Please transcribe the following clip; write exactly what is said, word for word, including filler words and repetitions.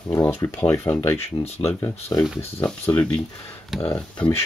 The Raspberry Pi Foundation's logo, so this is absolutely uh, permission.